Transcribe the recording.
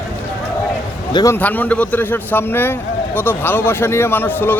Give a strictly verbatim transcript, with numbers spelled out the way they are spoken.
দেখুন ধানমন্ডি বত্রিশের সামনে কত ভালোবাসা নিয়ে মানুষ স্লোগান।